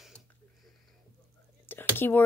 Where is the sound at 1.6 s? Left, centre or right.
Centre.